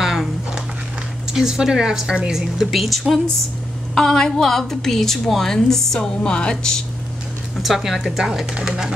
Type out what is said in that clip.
His photographs are amazing. The beach ones. Oh, I love the beach ones so much. I'm talking like a Dalek. I did not know.